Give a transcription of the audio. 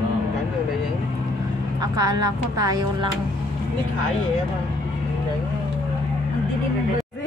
唔緊要，你影。 Akala ko tayo lang. 呢楷嘢啊嘛，唔影。 Ang dilim.